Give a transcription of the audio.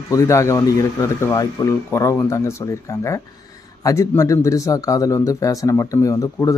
புதிதாக வந்து இருக்கிறதுக்கு வாய்ப்புகள் குறவுன்னு தாங்க சொல்லியிருக்காங்க. அஜித் மற்றும் திரிஷா காதல் வந்து ஃபேஷனை மட்டுமே வந்து கூடுதல்.